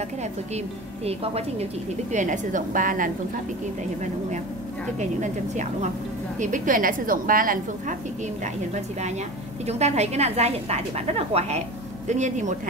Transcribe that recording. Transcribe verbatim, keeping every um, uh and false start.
Kết hợp với kim thì qua quá trình điều trị thì Bích Tuyền đã sử dụng ba lần phương pháp phi kim tại Hiền Văn đúng không em? Dạ. Trước kể những lần châm sẹo đúng không? Dạ. Thì Bích Tuyền đã sử dụng ba lần phương pháp phi kim tại Hiền Văn Spa nhá. Thì chúng ta thấy cái làn da hiện tại thì bạn rất là khỏe. Đương nhiên thì một tháng.